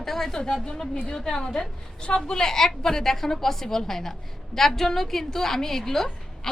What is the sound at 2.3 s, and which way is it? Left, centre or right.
A woman's voice, centre.